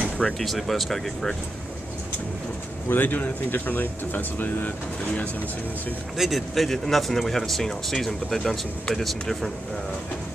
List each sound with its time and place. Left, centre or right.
0.4 s speech: centre
2.9 s speech: left
6.1 s speech: centre